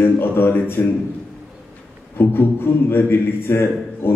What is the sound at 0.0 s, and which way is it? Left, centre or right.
Speech, left.